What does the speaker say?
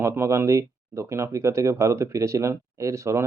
মহাত্মা গান্ধী দক্ষিণ আফ্রিকা থেকে ভারতে ফিরেছিলেন। এর স্মরণে।